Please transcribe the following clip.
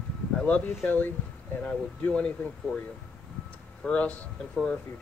I love you, Kelly, and I will do anything for you, for us, and for our future.